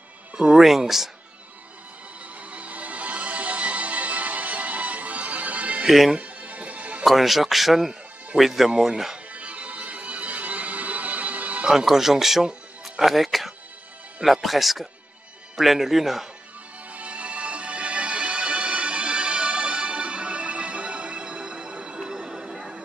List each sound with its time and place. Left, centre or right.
0.6 s speech: centre
2.5 s music: right
5.9 s speech: centre
6.1 s music: right
7.1 s speech: centre
9.3 s music: right
11.7 s speech: centre
16.9 s music: right
22.0 s a sound: centre